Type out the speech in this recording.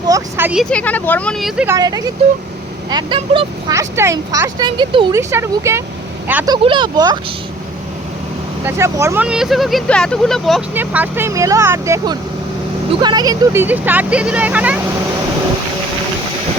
Box সাজিয়েছে এখানে Barman music. আর এটা কিন্তু একদম পুরো ফার্স্ট টাইম কিন্তু উড়িষ্যার বুকে এতগুলো বক্স। তাছাড়া বর্মন মিউজিকও কিন্তু এতগুলো বক্স নিয়ে ফার্স্ট টাইম এলো। আর দেখুন দুখানা কিন্তু ডিজি স্টার্ট দিয়ে দিল এখানে।